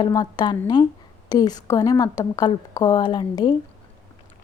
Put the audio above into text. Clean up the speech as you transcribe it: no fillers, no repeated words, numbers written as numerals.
మొత్తాన్ని తీసుకొని మొత్తం కలుపుకోవాలండి.